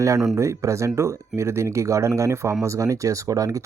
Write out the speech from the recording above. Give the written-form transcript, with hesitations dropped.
Land ఉంది. Present మీరు దీనికి గార్డెన్ కానీ ఫామ్ హౌస్ కానీ చేసుకోవడానికి.